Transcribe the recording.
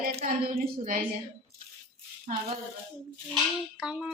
तांदूळ निसू राहिल्या. हा, बरोबर.